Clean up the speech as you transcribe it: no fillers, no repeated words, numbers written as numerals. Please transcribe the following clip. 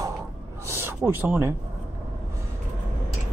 이상하네.